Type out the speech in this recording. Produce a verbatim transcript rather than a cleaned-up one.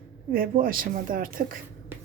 Ve bu aşamada artık.